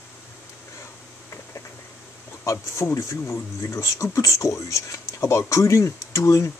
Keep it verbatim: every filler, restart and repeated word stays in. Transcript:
I've forward if you were in your stupid stories about trading, dueling,